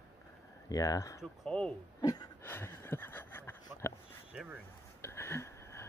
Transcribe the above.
Yeah. Too cold. I'm like fucking shivering.